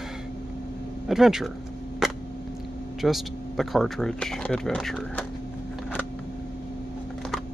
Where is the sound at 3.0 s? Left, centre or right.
Centre.